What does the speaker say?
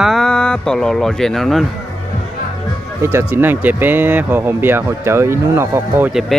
Tab tom los lom zem no na. Peb cov txiv neej ces peb haus haus npias haus cawv ib hnub no qo qau ces peb.